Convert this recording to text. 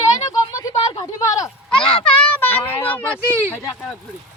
એને ગામમાંથી બહાર કાઢી મારો. અલા, તારા બાનું ગામ નથી. મજા કરે થોડી.